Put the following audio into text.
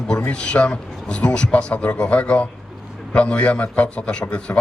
Burmistrzem wzdłuż pasa drogowego. Planujemy to, co też obiecywaliśmy.